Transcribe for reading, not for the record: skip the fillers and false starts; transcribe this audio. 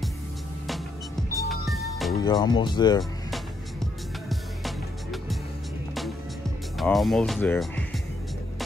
So we almost there. Almost there.